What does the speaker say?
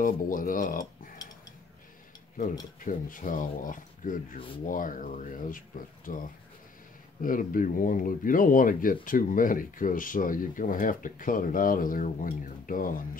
Double it up. Kind of depends how good your wire is, but that'll be one loop. You don't want to get too many because you're going to have to cut it out of there when you're done.